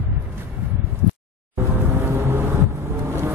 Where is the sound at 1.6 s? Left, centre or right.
Right.